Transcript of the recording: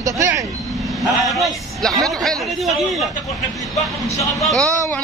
ده طعم. بص لحمته حلوة. دي وجيله. وإحنا بنذبحهم ان شاء الله. آه.